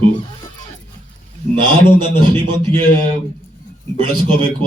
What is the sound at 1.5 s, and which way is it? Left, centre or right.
A man's voice, right.